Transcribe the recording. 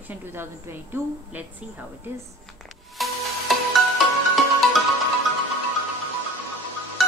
2022. Let's see how it is.